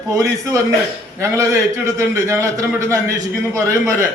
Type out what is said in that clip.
Police വന്ന് ഞങ്ങളത് ഏറ്റെടുത്തിട്ടുണ്ട്, ഞങ്ങൾ എത്രയും പെട്ടെന്ന് അന്വേഷിക്കുന്നു പറയും വരെ.